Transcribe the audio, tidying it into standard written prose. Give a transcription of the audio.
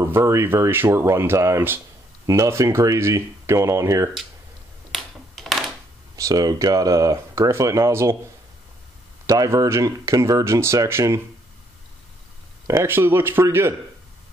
Very, very short run times. Nothing crazy going on here. So got a graphite nozzle, divergent, convergent section. Actually looks pretty good.